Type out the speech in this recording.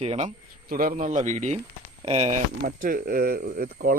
ചെയ്യണം. തുടർന്നുള്ള വീഡിയോയും മറ്റ്.